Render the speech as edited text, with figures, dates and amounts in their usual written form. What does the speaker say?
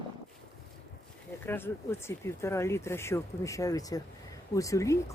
Якраз оці 1,5 літра, що поміщаються у цю лійку.